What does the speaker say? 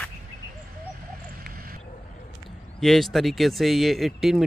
ये इस तरीके से ये 18